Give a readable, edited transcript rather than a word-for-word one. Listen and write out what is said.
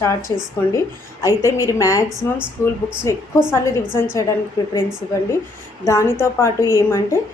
Start చేసుకోండి. అయితే మీరు మ్యాక్సిమం స్కూల్ బుక్స్ని ఎక్కువసార్లు రివిజన్ చేయడానికి ప్రిఫరెన్స్ ఇవ్వండి. దానితో పాటు ఏమంటే,